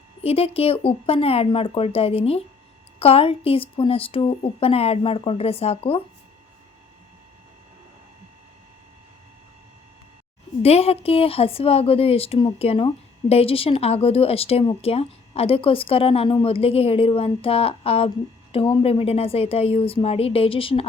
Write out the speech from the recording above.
ಇದಕ್ಕೆ ಉಪ್ಪನ್ನು ಆ್ಯಡ್ ಮಾಡ್ಕೊಳ್ತಾ ಇದ್ದೀನಿ. 1/4 ಟೀ ಸ್ಪೂನಷ್ಟು ಉಪ್ಪನ್ನು ಆ್ಯಡ್ ಮಾಡಿಕೊಂಡ್ರೆ ಸಾಕು. ದೇಹಕ್ಕೆ ಹಸಿವಾಗೋದು ಎಷ್ಟು ಮುಖ್ಯನೋ ಡೈಜೆಷನ್ ಆಗೋದು ಅಷ್ಟೇ ಮುಖ್ಯ. ಅದಕ್ಕೋಸ್ಕರ ನಾನು ಮೊದಲಿಗೆ ಹೇಳಿರುವಂಥ ಆ ಹೋಮ್ ರೆಮಿಡಿನ ಸಹಿತ ಯೂಸ್ ಮಾಡಿ ಡೈಜೆಷನ್.